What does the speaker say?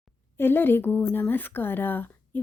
ಎಲ್ಲರಿಗೂ ನಮಸ್ಕಾರ.